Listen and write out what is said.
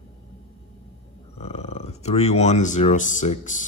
3106.